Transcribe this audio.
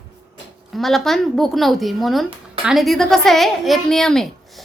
मला पण भूक नव्हती म्हणून. आणि तिथं कसं आहे, एक नियम आहे.